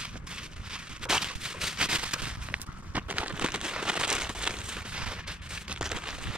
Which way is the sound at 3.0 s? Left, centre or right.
Right.